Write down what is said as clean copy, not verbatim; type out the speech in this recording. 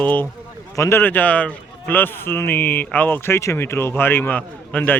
15,000 પ્લસની આવક થઈ છે મિત્રો ભારીમાં અંદાજે.